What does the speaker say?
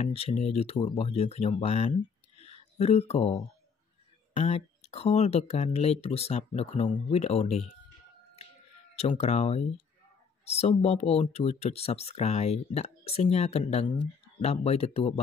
Channel YouTube របស់យើងខ្ញុំបាន ឬក៏អាច call ទៅកាន់លេខទូរស័ព្ទនៅក្នុងវីដេអូនេះ។ ចុងក្រោយសូមបងប្អូនជួយចុច Subscribe ដាក់សញ្ញាកណ្ដឹងដើម្បីទទួលបាន។